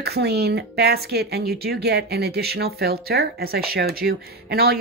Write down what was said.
Clean basket, and you do get an additional filter, as I showed you, and all you